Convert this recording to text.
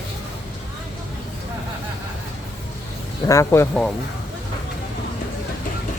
นะฮะกล้วยหอม